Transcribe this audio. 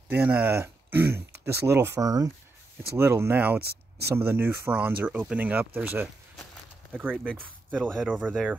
Then this little fern, it's little now, it's some of the new fronds are opening up. There's a great big fiddlehead over there.